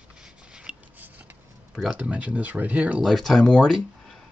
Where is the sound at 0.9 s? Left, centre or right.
Right.